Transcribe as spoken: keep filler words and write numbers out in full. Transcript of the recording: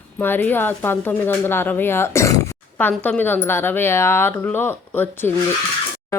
మరియు పంతొమ్మిది వందల అరవై పంతొమ్మిది వందల అరవై ఆరులో వచ్చింది.